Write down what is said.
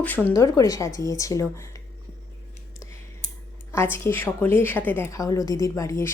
খুব সুন্দর করে সাজিয়েছিল। আজকে সকলের সাথে দেখা হলো দিদির বাড়ি এসে।